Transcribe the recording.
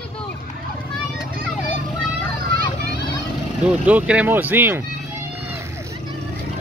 Dudu Cremosinho.